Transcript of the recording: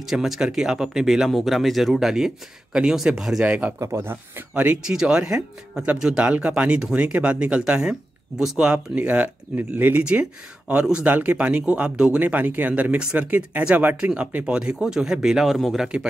चम्मच करके आप अपने बेला मोगरा में ज़रूर डालिए, कलियों से भर जाएगा आपका पौधा। और एक चीज़ और है, मतलब जो दाल का पानी धोने के बाद निकलता है उसको आप ले लीजिए और उस दाल के पानी को आप दोगुने पानी के अंदर मिक्स करके as a watering अपने पौधे को जो है बेला और मोगरा के।